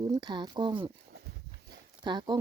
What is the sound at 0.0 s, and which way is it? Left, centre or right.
Speech, centre.